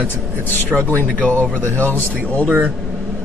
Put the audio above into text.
It's struggling to go over the hills. The older